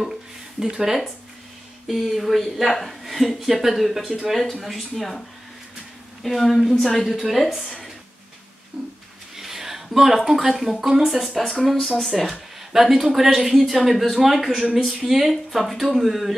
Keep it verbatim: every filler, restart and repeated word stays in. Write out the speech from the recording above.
Des toilettes. Et vous voyez, là, il n'y a pas de papier toilette, on a juste mis un, une serviette de toilette. Bon alors concrètement, comment ça se passe? Comment on s'en sert? Bah, admettons que là j'ai fini de faire mes besoins, que je m'essuyais, enfin plutôt me